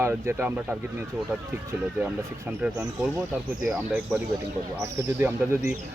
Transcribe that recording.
যেটা আমরা টার্গেট নিয়েছি ওটা ঠিক ছিল যে আমরা 600 রান করব, তারপর যে আমরা একবারই ব্যাটিং করব। আজকে যদি আমরা যদি